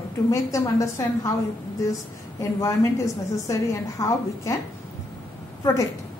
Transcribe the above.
To make them understand how this environment is necessary and how we can protect it.